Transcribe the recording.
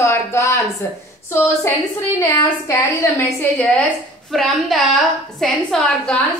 Organs. So sensory nerves carry the messages from the sense organs.